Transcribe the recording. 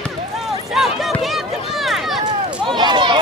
Go, go, Cam, come on!